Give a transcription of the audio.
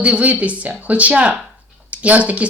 Подивитися. Хоча я ось такі.